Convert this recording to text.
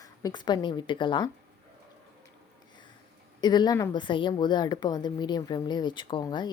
Mix பண்ணி விட்டுக்கலாம். இதெல்லாம் நம்ம செய்யும்போது அடுப்பை வந்து மீடியம் ஃப்ளேம்லேயே வச்சுக்கோங்க.